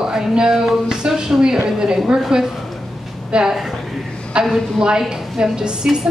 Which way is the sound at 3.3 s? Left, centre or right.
Right.